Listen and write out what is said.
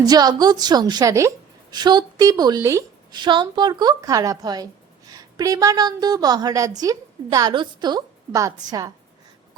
জগৎ সংসারে সত্যি বললেই সম্পর্ক খারাপ হয়। প্রেমানন্দ মহারাজের দ্বারস্থ বাদশাহ।